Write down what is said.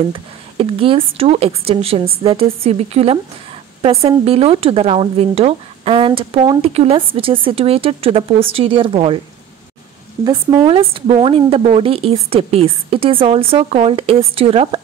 It gives two extensions, that is subiculum present below to the round window and ponticulus, which is situated to the posterior wall. The smallest bone in the body is stapes. It is also called a stirrup.